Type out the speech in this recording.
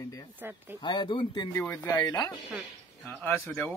चालतंय. हा, 2-3 दिवस जायला. हा, असू द्या.